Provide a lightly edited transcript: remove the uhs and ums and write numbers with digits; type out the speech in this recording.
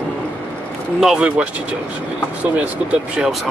Nowy właściciel, czyli w sumie skuter przyjechał sam.